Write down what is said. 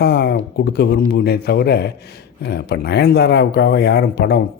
தான் கொடுக்க விரும்புவேனே தவிர, இப்போ நயன்தாராவுக்காக யாரும் படம்.